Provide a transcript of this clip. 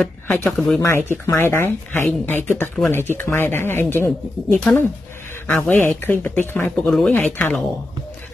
ហើយចុះកលួយម៉ែជាខ្មែរដែរហើយ ហើយគិតថាខ្លួនឯងជាខ្មែរដែរហើយ អញ្ចឹងនេះផងហ្នឹង អ្វីឯងឃើញប្រទេសខ្មែរពុករលួយហើយថាល្អ។